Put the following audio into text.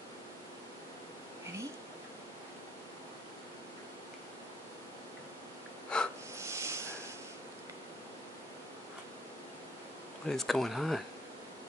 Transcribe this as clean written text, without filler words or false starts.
Ready? What is going on?